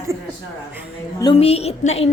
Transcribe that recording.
Lumiit na.